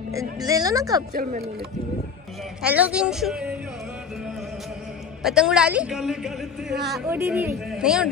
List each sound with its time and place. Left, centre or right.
0.1 s speech: centre
1.1 s speech: right
2.6 s speech: centre
5.2 s speech: centre